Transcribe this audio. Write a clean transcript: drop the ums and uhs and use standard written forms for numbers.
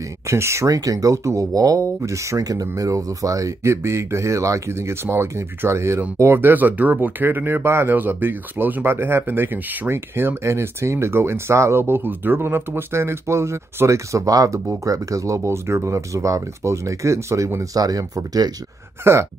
Can shrink and go through a wall. We just shrink in the middle of the fight, get big to hit like you, then get small again if you try to hit him. Or if there's a durable character nearby and there was a big explosion about to happen, they can shrink him and his team to go inside Lobo, who's durable enough to withstand the explosion, so they can survive the bullcrap because Lobo's durable enough to survive an explosion. They couldn't, so they went inside of him for protection.